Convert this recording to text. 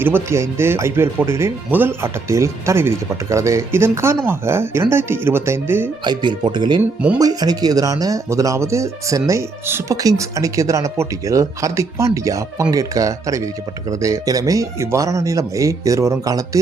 25 IPL போட்டிகளின் முதல் ஆட்டத்தில் தடை விதிக்கப்பட்டிருக்கிறது. இதன் காரணமாக 2025 IPL போட்டிகளின் மும்பை அணிக்கு எதிரான முதலாவது சென்னை சூப்பர் கிங்ஸ் அணிக்கு எதிரான போட்டியில் ஹார்திக் பாண்டியா பங்கேற்க தடை விதிக்கப்பட்டிருக்கிறது. எனவே இவ்வாறான நிலைமை எதிர்வரும் காலத்தில்.